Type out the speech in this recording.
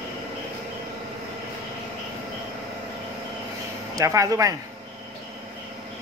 Đá pha giúp anh.